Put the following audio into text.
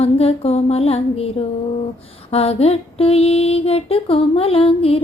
మంగ కోమలాంగిరో, ఆ గట్టు ఈ గట్టు కోమలాంగిరో.